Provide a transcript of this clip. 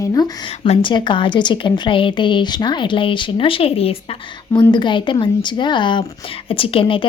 నేను మంచిగా కాజు chicken fry అయితే చేసిన. ఎట్లా చేసినో షేర్ చేస్తా. ముందుగా అయితే మంచిగా చికెన్ అయితే.